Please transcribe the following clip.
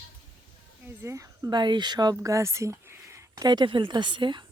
এই যে বাড়ির সব গাছই কেটে ফেলতেছে।